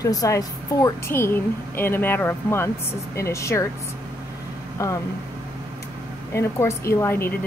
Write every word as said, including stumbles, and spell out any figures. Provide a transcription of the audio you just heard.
to a size fourteen in a matter of months in his shirts. Um, and of course Eli needed